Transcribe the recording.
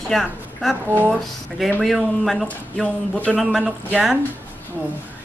Siya. Tapos, lagay mo yung manok, yung buto ng manok dyan. Oh.